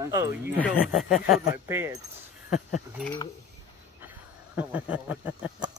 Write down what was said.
Oh, you showed my pants. Oh my God.